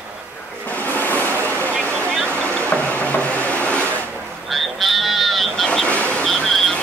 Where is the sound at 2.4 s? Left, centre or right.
Left.